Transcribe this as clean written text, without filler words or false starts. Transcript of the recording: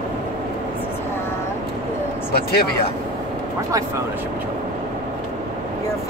This is half. This Batavia. Where's my phone? I should be charging. Your